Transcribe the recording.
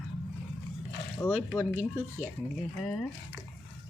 โอ้ย ป่นกินคือเขียดนี่เลย เออ